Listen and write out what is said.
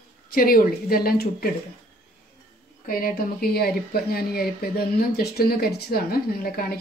ചെറിയ ഉള്ളി, ഇതെല്ലാം ചുട്ടെടുക്കണം. അതിനായിട്ട് നമുക്ക് ഈ അരിപ്പ, ഞാൻ ഈ അരിപ്പ ഇതൊന്ന് ജസ്റ്റ് ഒന്ന് കരിച്ചതാണ് നിങ്ങളെ കാണിക്കാൻ.